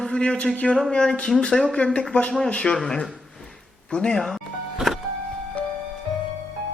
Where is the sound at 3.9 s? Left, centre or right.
Left.